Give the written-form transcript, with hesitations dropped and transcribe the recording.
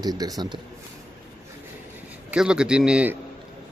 Interesante. ¿Qué es lo que tiene?